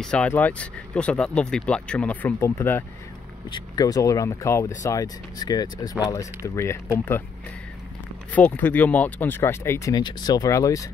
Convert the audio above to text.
Side lights. You also have that lovely black trim on the front bumper there, which goes all around the car with the side skirt as well as the rear bumper. Four completely unmarked, unscratched 18-inch silver alloys.